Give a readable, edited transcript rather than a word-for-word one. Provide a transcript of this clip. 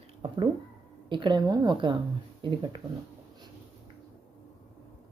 అప్పుడు ఇక్కడేమో ఒక ఇది కట్టుకుందాం.